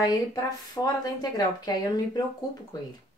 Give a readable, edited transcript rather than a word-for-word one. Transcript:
Ele para fora da integral, porque aí eu não me preocupo com ele.